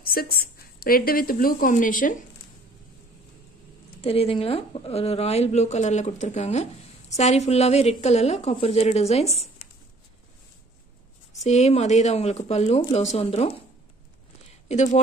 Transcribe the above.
6, red with blue combination தெரியுதுங்களா? ஒரு Royal blue கலரில் கொடுத்துருக்காங்க. சாரீ ஃபுல்லாகவே ரெட் கலரில் copper zari designs. Same அதே தான் உங்களுக்கு பல்லும் ப்ளவுஸும் வந்துடும். இது.